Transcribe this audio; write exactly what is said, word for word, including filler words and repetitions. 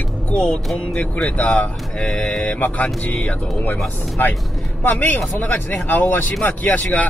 構飛んでくれた、えー、まあ感じやと思います。はい。まあメインはそんな感じですね。青足、まあ木足が。